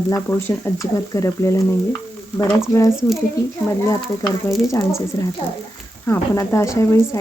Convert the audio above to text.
मधला पोर्शन अजिबात करपलेला नाही आहे. बऱ्याच वेळा असं होतं की मधले आप्पे करपायचे चान्सेस राहतात. हां, पण आता अशा वेळी.